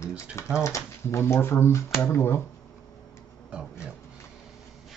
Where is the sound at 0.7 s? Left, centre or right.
Left.